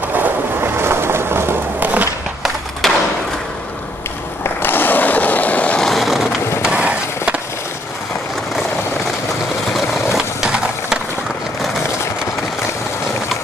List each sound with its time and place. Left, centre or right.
0.1 s vehicle: right
1.8 s a sound: right
2.8 s thump: centre
4.6 s skateboard: left
5.8 s skateboard: centre
6.6 s skateboard: right
9.8 s a sound: centre